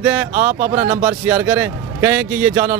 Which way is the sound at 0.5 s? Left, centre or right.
Right.